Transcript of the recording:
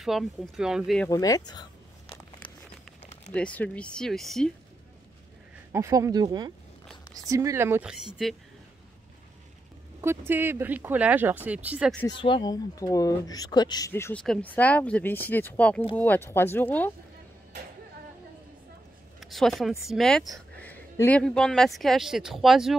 Forme qu'on peut enlever et remettre. Vous avez celui-ci aussi, en forme de rond. Stimule la motricité. Côté bricolage, alors c'est des petits accessoires hein, pour du scotch, des choses comme ça. Vous avez ici les 3 rouleaux à 3 €. 66 mètres. Les rubans de masquage, c'est 3 €.